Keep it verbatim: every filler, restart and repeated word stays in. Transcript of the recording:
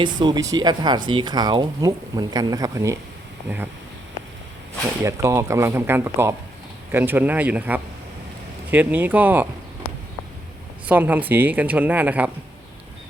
มิตซูบิชิแอททราจสีขาวมุกเหมือนกันนะครับคันนี้นะครับ ละเอียดก็กำลังทำการประกอบกันชนหน้าอยู่นะครับ เคสนี้ก็ ซ่อมทำสีกันชนหน้านะครับ